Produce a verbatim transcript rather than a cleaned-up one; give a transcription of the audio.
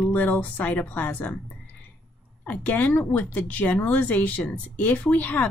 Little cytoplasm. Again, with the generalizations, if we have